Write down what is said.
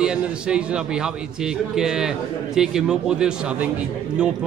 The end of the season, I'll be happy to take him up with us. I think he no.